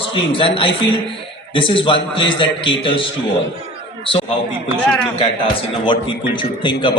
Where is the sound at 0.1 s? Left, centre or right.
Left.